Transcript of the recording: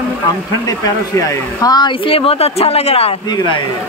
हम ठंडे पैरों से आए हैं। हाँ, इसलिए बहुत अच्छा लग रहा है। दिख रहा है।